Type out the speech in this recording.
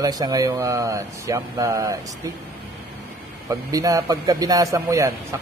Lang siya ngayong siyam na stick. Pagka binasa mo yan,